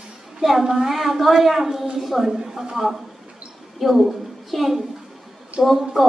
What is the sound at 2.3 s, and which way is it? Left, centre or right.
A woman's voice, centre.